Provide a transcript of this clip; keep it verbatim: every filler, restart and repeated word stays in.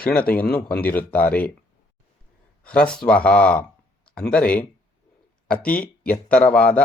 ಕ್ಷೀಣತೆಯನ್ನು ಹೊಂದಿರುತ್ತಾರೆ. ಹ್ರಸ್ವ ಅಂದರೆ ಅತಿ ಎತ್ತರವಾದ.